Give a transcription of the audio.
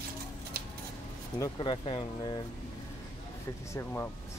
Look what I found there. 57 watt.